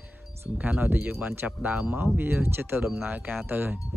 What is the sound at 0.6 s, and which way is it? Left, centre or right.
Speech, right.